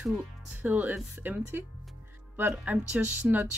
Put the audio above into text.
till it's empty, but I'm just not